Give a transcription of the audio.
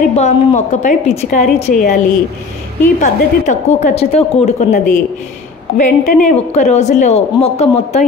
బాము మొక్కపై పిచికారీ చేయాలి. ఈ పద్ధతి తక్కువ ఖర్చుతో కూడుకున్నది. వెంటనే ఒక్క రోజులో మొక్క మొత్తం.